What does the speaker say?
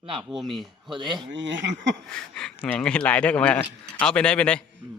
น้ำกูบ่มีเฮ้ยเด้ แม่งหลายเด้อกันมาเอาเป็นได้เป็นได้